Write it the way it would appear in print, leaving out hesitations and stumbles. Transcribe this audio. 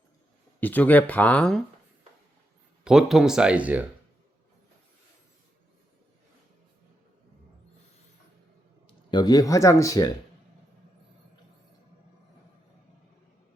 이쪽에 방, 보통 사이즈. 여기 화장실.